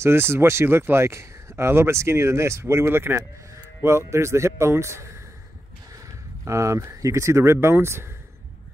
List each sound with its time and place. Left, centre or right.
0.0 s speech: right
3.2 s speech: right